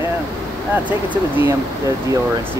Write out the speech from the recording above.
Take it to the dealer and see.